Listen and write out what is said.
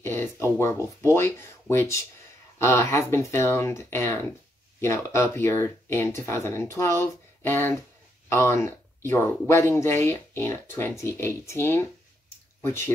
Is a Werewolf Boy, which has been filmed and, you know, appeared in 2012 and on Your Wedding Day in 2018, which